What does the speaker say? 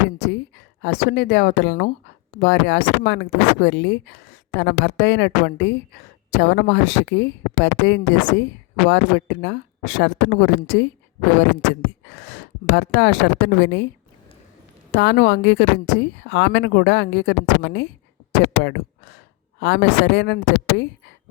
అశ్విని దేవతలను వారి ఆశ్రమానికి తీసుకువెళ్ళి తన భర్త అయినటువంటి చ్యవన మహర్షికి పరిచయం చేసి వారు పెట్టిన షరతును గురించి వివరించింది. భర్త ఆ షరతును విని తాను అంగీకరించి ఆమెను కూడా అంగీకరించమని చెప్పాడు. ఆమె సరేనని చెప్పి.